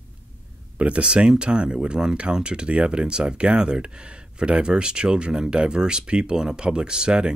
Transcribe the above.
But at the same time, it would run counter to the evidence I've gathered for diverse children and diverse people in a public setting.